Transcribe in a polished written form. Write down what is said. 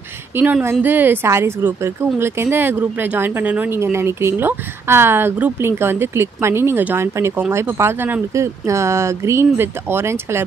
இன்னொன்று வந்து சாரீஸ் குரூப் இருக்குது. உங்களுக்கு எந்த குரூப்பில் ஜாயின் பண்ணணும்னு நீங்கள் நினைக்கிறீங்களோ குரூப் லிங்க்கை வந்து கிளிக் பண்ணி நீங்கள் ஜாயின் பண்ணிக்கோங்க. இப்போ பார்த்தோன்னா நம்மளுக்கு green with orange colour.